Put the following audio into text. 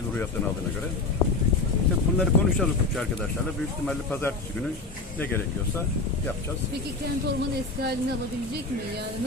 Ruhsatını aldığına göre. İşte bunları konuşacağız hukukçu arkadaşlarla. Büyük ihtimalle pazartesi günü ne gerekiyorsa yapacağız. Peki kent ormanı eski halini alabilecek mi? Yani.